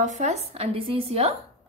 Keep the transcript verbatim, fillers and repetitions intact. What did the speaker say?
Of S and this is your